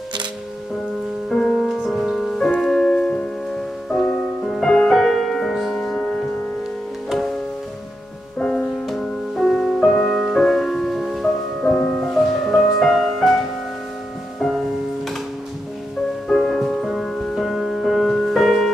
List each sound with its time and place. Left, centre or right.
1.3 s music: centre
8.4 s music: centre
11.6 s music: centre
16.3 s music: centre